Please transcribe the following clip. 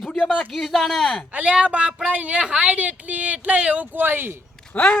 ફૂટ્યો બધા કીસ જાણે. અલ્યા બાપડા ને હાઈડ એટલી એટલે એવું કોઈ. હા.